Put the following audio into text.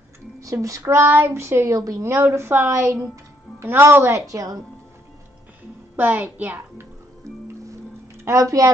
Subscribe so you'll be notified and all that junk. But yeah. I hope you have